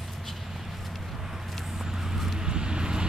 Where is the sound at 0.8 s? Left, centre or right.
Centre.